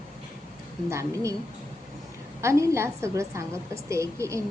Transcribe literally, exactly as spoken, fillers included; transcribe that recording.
दामिनी अनिलला सगळं सांगत असते की.